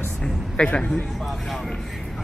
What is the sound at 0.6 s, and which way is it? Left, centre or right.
Speech, left.